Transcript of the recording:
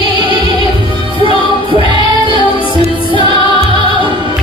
From cradle to tomb.